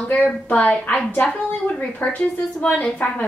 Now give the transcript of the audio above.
But I definitely would repurchase this one. In fact, my